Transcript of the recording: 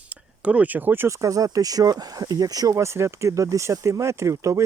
Коротше, хочу сказати, що якщо у вас рядки до 10 метрів, то ви